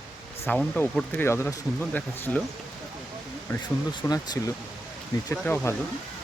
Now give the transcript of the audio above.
সাউন্ডটা উপর থেকে যতটা সুন্দর দেখাচ্ছিল, মানে সুন্দর শোনাচ্ছিল, নিচেরটাও ভালো।